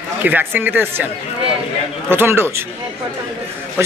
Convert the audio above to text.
কি ভ্যাকসিন নিতে এসছেন? প্রথম ডোজ?